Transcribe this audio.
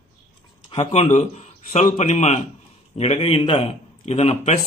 ಹಾಕ್ಕೊಂಡು ಸ್ವಲ್ಪ ನಿಮ್ಮ ಎಡಗೈಯಿಂದ ಇದನ್ನು ಪ್ರೆಸ್.